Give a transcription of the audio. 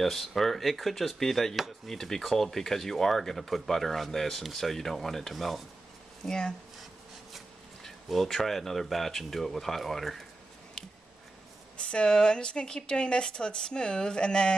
Yes, or it could just be that you just need to be cold because you are going to put butter on this, and so you don't want it to melt. Yeah. We'll try another batch and do it with hot water. So I'm just going to keep doing this till it's smooth, and then.